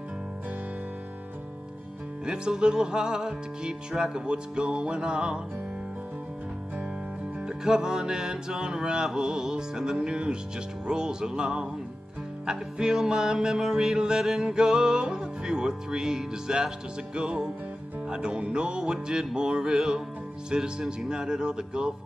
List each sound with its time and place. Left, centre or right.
2.2 s music: centre
7.4 s music: centre